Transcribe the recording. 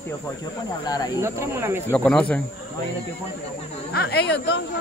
Tío Foncho, se pone a hablar ahí. No tenemos una mesita. ¿Lo conocen? No, ahí tío Foncho. Ah, ellos dos son.